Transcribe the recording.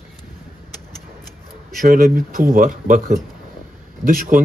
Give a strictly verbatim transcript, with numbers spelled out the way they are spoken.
Şöyle bir pul var. Bakın. Dış koni.